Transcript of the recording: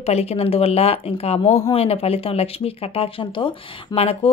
పలికినందువల్ల ఇంకా అమోఘమైన ఫలితం లక్ష్మీ కటాక్షంతో మనకు.